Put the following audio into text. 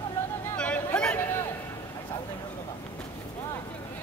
26 giây nữa cơ mà.